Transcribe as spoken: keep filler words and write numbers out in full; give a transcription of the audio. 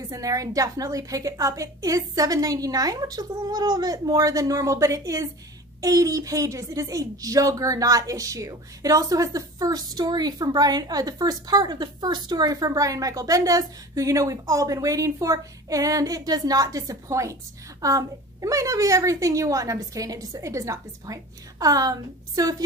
In there and definitely pick it up. It is seven ninety-nine, which is a little bit more than normal, but it is eighty pages. It is a juggernaut issue. It also has the first story from Brian, uh, the first part of the first story from Brian Michael Bendis, who you know we've all been waiting for, and it does not disappoint. Um, it might not be everything you want. No, I'm just kidding. It just, it does not disappoint. Um, so if you